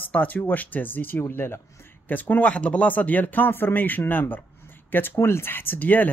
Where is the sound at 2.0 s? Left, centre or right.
Left.